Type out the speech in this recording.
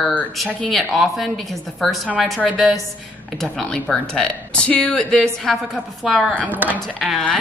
Checking it often because the first time I tried this, I definitely burnt it. To this half a cup of flour, I'm going to add